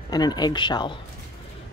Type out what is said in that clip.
And an eggshell.